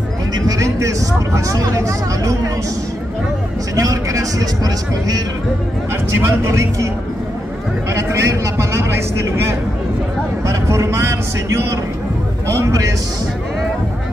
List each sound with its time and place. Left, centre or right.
0.5 s speech: right
3.7 s speech: right
6.2 s speech: right
7.9 s speech: right